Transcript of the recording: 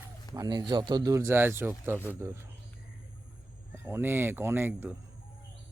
মানে যত দূর যায় চোখ তত দূর, অনেক অনেক দূর।